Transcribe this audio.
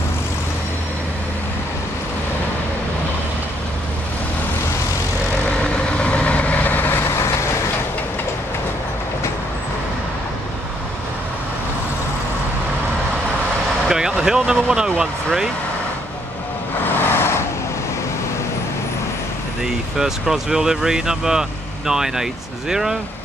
Going up the hill, number 1013. In the first Crosville livery, number 980.